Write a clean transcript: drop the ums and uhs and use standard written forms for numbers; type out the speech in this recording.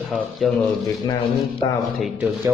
Hợp cho người Việt Nam chúng ta và thị trường châu.